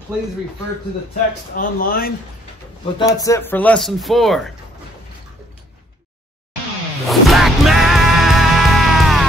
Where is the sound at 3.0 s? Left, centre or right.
Centre.